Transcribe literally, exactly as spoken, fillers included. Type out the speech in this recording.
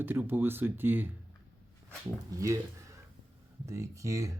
По висоті. Ну, є деякі.